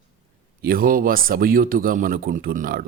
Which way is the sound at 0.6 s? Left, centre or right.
Right.